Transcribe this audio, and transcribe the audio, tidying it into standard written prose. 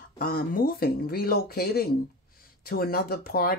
Moving, relocating to another part.